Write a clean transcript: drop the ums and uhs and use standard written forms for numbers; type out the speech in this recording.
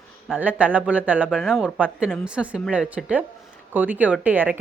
நல்லா தள்ளப்புல தள்ளப்புலன்னு ஒரு 10 நிமிஷம் சிம்மில் வச்சுட்டு கொதிக்க விட்டு இறக்கி.